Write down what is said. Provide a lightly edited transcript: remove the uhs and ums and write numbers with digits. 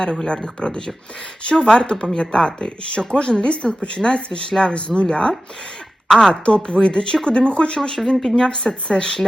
Регулярних продажів. Що варто пам'ятати, що кожен лістинг починає свій шлях з нуля, а топ видачі, куди ми хочемо, щоб він піднявся, це шлях.